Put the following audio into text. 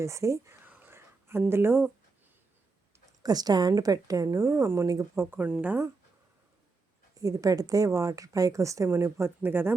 చేసి అందులో ఒక స్టాండ్ పెట్టాను మునిగిపోకుండా. ఇది పెడితే వాటర్ పైకి వస్తే మునిగిపోతుంది కదా.